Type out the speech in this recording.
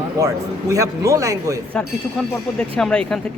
Words. We have no language. Sir, কিছুক্ষণ পর পর দেখছি আমরা এখান থেকে।